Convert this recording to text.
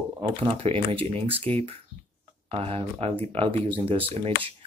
Open up your image in Inkscape. I'll be using this image.